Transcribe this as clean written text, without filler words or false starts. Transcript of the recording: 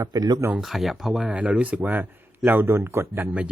เป็นลูกน้องใครอะเพราะว่าเรารู้สึกว่าเราโดนกดดันมา